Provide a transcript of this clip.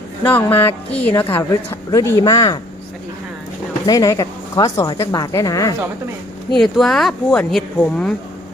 น้องมากกี้เนาะค่ะฤดีมาก สวัสดีค่ะ ไหนๆกับขอสอจักบาทได้นะ สอนมาตัวแม่ นี่เลยตัวผู้อ่นเฮ็ดผม